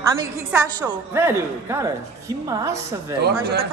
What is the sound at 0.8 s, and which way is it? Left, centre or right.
A man's voice, centre.